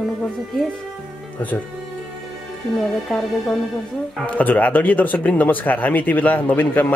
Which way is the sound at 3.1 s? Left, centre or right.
Centre.